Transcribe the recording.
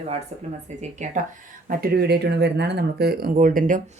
വാട്സപ്പിൽ മെസ്സേജ് അയക്കാം കേട്ടോ. മറ്റൊരു വീഡിയോ ആയിട്ടാണ് വരുന്നതാണ്. നമുക്ക് ഗോൾഡിന്റെ.